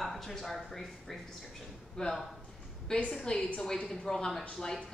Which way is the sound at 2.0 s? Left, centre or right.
Centre.